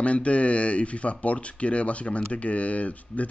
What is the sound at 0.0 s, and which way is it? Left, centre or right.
Speech, left.